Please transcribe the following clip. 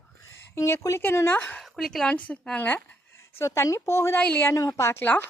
இங்கே குளிக்கணும்னா குளிக்கலான்னு சொன்னாங்க. ஸோ தண்ணி போகுதா இல்லையான்னு நம்ம பார்க்கலாம்.